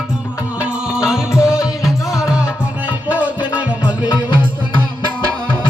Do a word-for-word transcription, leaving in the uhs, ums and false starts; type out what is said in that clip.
చనిపోయిన కాడ పనైపోతే నేను మళ్ళీ వస్తానమ్మా.